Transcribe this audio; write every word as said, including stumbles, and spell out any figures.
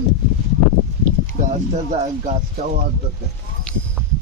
গাছটা গাছটাও আর দরকার।